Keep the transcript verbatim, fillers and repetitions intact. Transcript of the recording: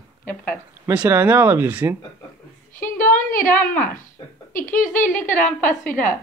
Yaparız. Mesela ne alabilirsin? Şimdi on liram var. iki yüz elli gram fasulye.